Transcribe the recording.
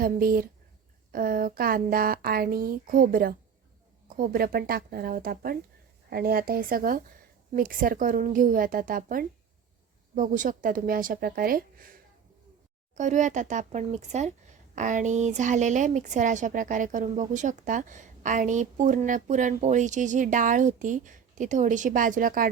कोथिंबीर, कांदा आणि खोबरं पण टाकणार आहोत आपण. आणि आता हे सगळं मिक्सर करून घेऊयात. आता आपण बघू शकता तुम्ही अशा प्रकारे करूयात आता आपण मिक्सर. आणि झालेलं आहे मिक्सर अशा प्रकारे करून बघू शकता. आणि पूर्ण पुरणपोळीची जी डाळ होती ती थोडीशी बाजूला काढून.